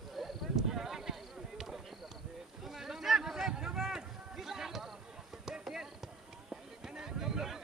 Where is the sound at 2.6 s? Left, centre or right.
Centre.